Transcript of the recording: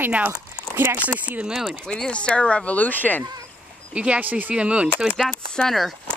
Right now, you can actually see the moon. We need to start a revolution. You can actually see the moon. So it's not sunner.